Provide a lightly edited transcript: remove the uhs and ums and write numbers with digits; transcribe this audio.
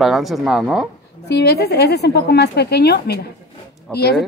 Fragancias más, ¿no? Sí, ese es un poco más pequeño, mira. Y ese